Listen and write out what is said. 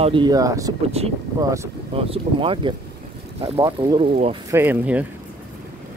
The super cheap supermarket. I bought a little fan here.